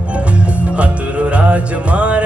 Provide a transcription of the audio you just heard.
හතුරු රාජමාර.